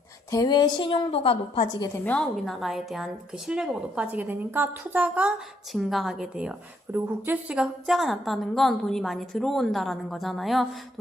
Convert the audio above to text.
대외 신용도가 높아지게 되면 우리나라에 대한 그 신뢰도가 높아지게 되니까 투자가 증가하게 돼요. 그리고 국제수지가 흑자가 났다는 건 돈이 많이 들어온다라는 거잖아요.